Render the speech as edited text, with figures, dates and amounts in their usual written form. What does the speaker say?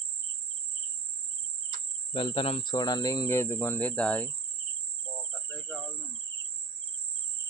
వెళ్తున్నాం చూడండి. ఇంక ఇదిగోండి దారి.